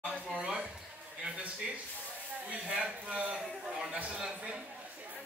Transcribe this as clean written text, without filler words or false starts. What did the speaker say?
Come forward near the stage. We'll have our national anthem.